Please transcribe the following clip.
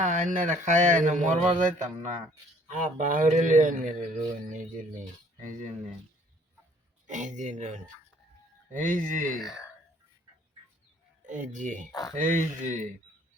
আইনারা খায় না মরবার যাইতাম না। বাহরে লিয়ে রে রোন, এই যে নেই। এই যে নে। এই যে লোন। এই যে। এই যে। এই যে।